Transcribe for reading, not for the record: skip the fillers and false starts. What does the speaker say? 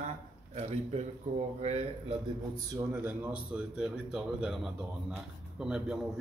Ripercorre la devozione del nostro territorio della Madonna. Come abbiamo